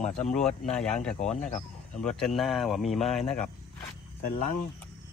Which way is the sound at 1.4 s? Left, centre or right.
Left.